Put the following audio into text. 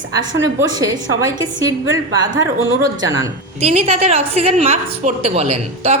আসনে বসে সবাইকে সিট বেল্ট বাঁধার অনুরোধ জানান। তিনি তাদের অক্সিজেন মাস্ক পরতে বলেন।